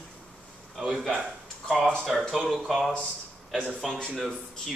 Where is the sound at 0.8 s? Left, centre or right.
Centre.